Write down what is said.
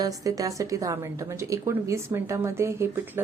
असते त्यासाठी 10 मिनिटं, म्हणजे एकूण 20 मिनिटांमध्ये हे पिठलं.